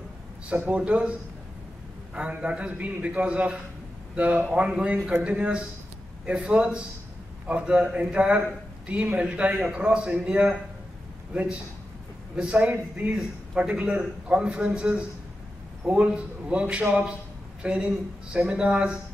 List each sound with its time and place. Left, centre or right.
0.6 s a man's voice: centre
2.1 s a man's voice: centre